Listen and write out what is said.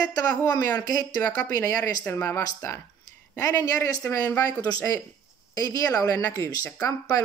Otettava huomioon kehittyvä kapina järjestelmää vastaan. Näiden järjestelmien vaikutus ei vielä ole näkyvissä. Kamppailu.